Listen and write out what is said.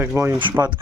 Jak w moim przypadku.